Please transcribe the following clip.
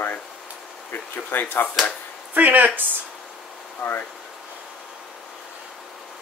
You're playing top deck. Phoenix! All right.